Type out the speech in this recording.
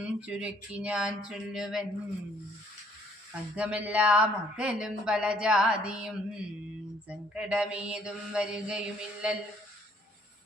ചുരുക്കി ഞാൻ ചൊല്ലുവൻ. പങ്കമെല്ലാം അകലും പല ജാതിയും സങ്കടമേതും വരികയുമില്ലല്ലോ.